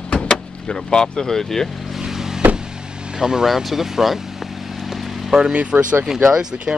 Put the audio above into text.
I'm gonna pop the hood here, come around to the front. Pardon me for a second, guys, the camera.